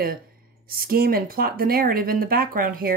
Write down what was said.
To scheme and plot the narrative in the background here.